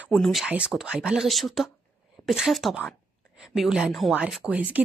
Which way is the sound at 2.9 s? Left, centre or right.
Centre.